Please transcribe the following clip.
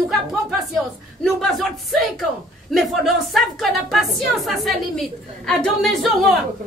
Nou ka pran pasyans. Nou ba zòt 5 an. Mé fodré ou sav ke la patience a ses limites. Adan mézon-an,